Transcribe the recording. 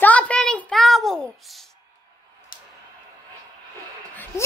Stop hitting fouls!